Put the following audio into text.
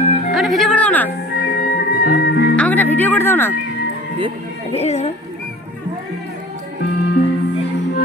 আমাকে ভিডিও করে দাও না, আমাকে একটা ভিডিও করে দাও না। এই ধরো।